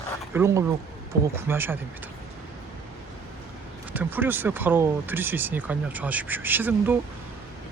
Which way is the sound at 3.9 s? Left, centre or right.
Centre.